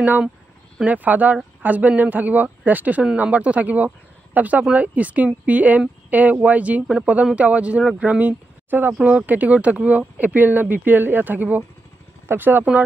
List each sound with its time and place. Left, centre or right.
0.8 s speech: right